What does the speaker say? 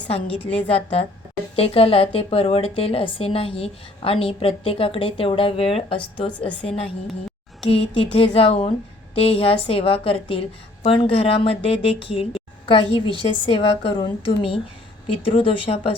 सांगितले जातात. प्रत्येकाला ते परवडतील असे नाही आणि प्रत्येकाकडे तेवढा वेळ असतोच असे नाही की तिथे जाऊन ते ह्या सेवा करतील. पण घरामध्ये देखील काही विशेष सेवा करून तुम्ही पितृदोषापासून.